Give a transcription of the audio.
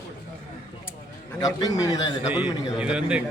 Dubbing meaning தான் இது, double meaning. இது வந்து.